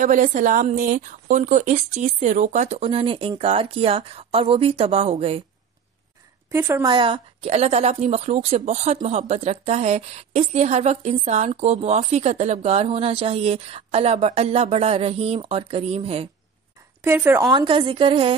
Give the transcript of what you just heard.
अलैहिस्सलाम ने उनको इस चीज़ से रोका तो उन्होंने इनकार किया और वो भी तबाह हो गए। फिर फरमाया कि अल्लाह ताला अपनी मखलूक से बहुत मोहब्बत रखता है, इसलिए हर वक्त इंसान को मुआफ़ी का तलबगार होना चाहिए। अल्लाह बड़ा रहीम और करीम है। फिर फ़िरौन का जिक्र है।